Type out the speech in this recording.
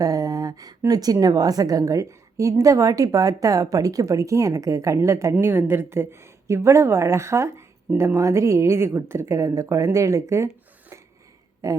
இன்னும் சின்ன வாசகங்கள். இந்த வாட்டி பார்த்தா படிக்க படிக்க எனக்கு கண்ணில் தண்ணி வந்துடுது. இவ்வளவு அழகாக இந்த மாதிரி எழுதி கொடுத்துருக்கிற அந்த குழந்தைகளுக்கு.